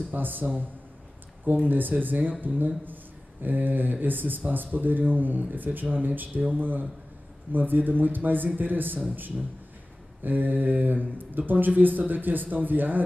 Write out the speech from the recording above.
Participação, como nesse exemplo, né, esses espaços poderiam efetivamente ter uma vida muito mais interessante, né? Do ponto de vista da questão viária,